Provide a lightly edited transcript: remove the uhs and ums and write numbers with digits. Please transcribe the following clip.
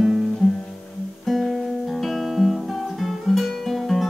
(no speech)